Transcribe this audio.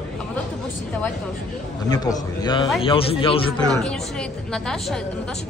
А потом ты будешь тильтовать тоже. Да мне похуй, я уже привык. Кинешь рейд Наташа, Наташа.